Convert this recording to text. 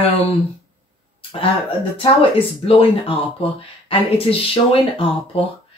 The Tower is blowing up and it is showing up.